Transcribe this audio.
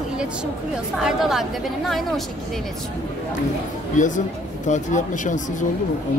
İletişim kuruyorsa Erdal abi de benimle aynı o şekilde iletişim kuruyor. Yazın tatil yapma şansınız oldu mu?